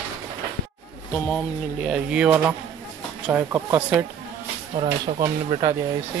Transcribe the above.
तो मॉम ने लिया ये वाला चाय कप का सेट और आयशा को हमने बैठा दिया ऐसे।